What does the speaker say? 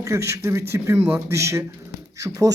Yakışıklı bir tipim var, dişi. Şu post.